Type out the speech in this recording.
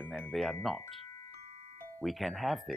And they are not. We can have this.